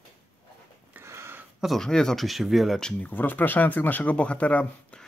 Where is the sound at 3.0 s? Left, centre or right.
Left.